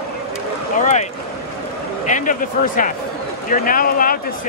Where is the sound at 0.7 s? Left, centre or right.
Centre.